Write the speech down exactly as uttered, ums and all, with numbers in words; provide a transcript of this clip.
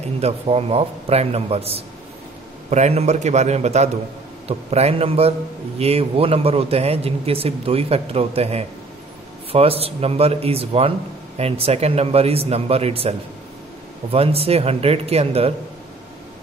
In the form of prime numbers. Prime number के बारे में बता दूं तो प्राइम नंबर ये वो नंबर होते हैं जिनके सिर्फ दो ही फैक्टर होते हैं। First number is one and second number is number itself. One से हंड्रेड के अंदर।